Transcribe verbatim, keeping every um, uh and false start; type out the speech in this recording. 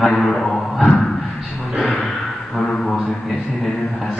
물을 부어 십오 절 물을 부어서 이렇게 세례를 받았습니다.